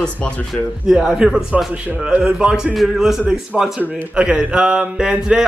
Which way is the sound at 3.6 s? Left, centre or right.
Centre.